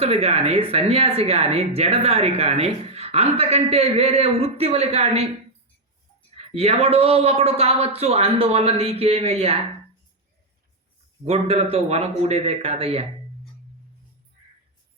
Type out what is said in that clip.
కానీ, సన్యాసి కానీ, జడదారి కానీ, అంతకంటే వేరే వృత్తి వలి కానీ ఎవడో ఒకడు కావచ్చు. అందువల్ల నీకేమయ్యా? గొడ్డలతో వనకూడేదే కాదయ్యా.